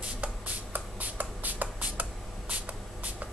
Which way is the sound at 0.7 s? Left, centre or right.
Right.